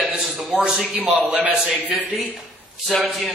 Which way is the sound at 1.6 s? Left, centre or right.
Centre.